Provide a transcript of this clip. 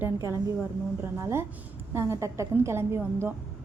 கிளம்பி வரணுன்றனால நாங்கள் டக் டக்குன்னு கிளம்பி வந்தோம்.